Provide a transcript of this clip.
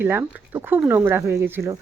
তো খুব নোংরা হয়ে গেছিলো।